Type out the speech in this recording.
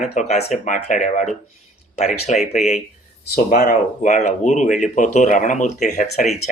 ఆమెతో కాసేపు మాట్లాడేవాడు. పరీక్షలు అయిపోయాయి. సుబ్బారావు వాళ్ళ ఊరు వెళ్ళిపోతూ రమణమూర్తిని హెచ్చరించాడు.